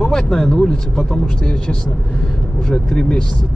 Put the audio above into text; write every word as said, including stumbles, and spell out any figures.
Бывать, наверное, улице, потому что я, честно, уже три месяца.